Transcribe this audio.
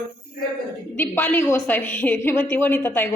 दीपाली गोसावी. मी म्हणते वनिता ताई.